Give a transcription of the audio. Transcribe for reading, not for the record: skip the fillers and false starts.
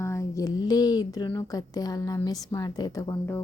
ಎಲ್ಲೇ ಇದ್ರೂ ಕತ್ತೆ ಹಾಲನ್ನ ಮಿಸ್ ಮಾಡದೆ ತಗೊಂಡು.